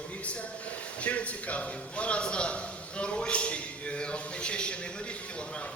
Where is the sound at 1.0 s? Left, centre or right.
Left.